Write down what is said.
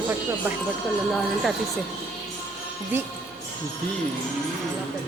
పట్టుకో, బయట పట్టుకుని నన్ను అంటే తీసే. ఇది. ఇది.